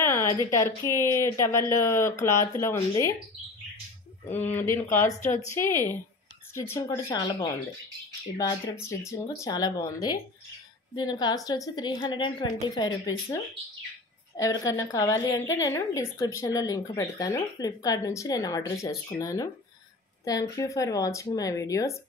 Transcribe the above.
అది Turkey towel క్లాత్లో ఉంది. దీని కాస్ట్ వచ్చి, స్టిచ్చింగ్ కూడా చాలా బాగుంది. ఈ బాత్రూమ్ స్టిచ్చింగ్ చాలా బాగుంది. దీని కాస్ట్ వచ్చి 325 రూపీస్. ఎవరికన్నా కావాలి అంటే నేను డిస్క్రిప్షన్లో లింక్ పెడతాను. ఫ్లిప్కార్ట్ నుంచి నేను ఆర్డర్ చేసుకున్నాను. Thank you for watching my videos.